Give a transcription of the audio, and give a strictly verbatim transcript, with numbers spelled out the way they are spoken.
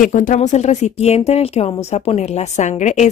Encontramos el recipiente en el que vamos a poner la sangre.